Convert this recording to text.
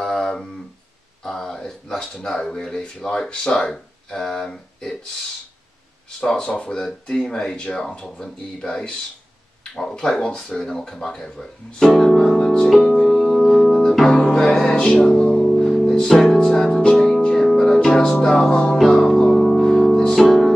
It's less to know really, if you like. So it starts off with a D major on top of an E bass. Right, we'll play it once through and then we'll come back over it. See them on the TV and the movie show. They say the times are changing, but I just don't know. They say.